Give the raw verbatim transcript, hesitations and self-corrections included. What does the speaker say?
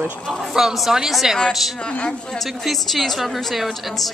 From Sonia's sandwich. He took a piece of cheese from her sandwich and.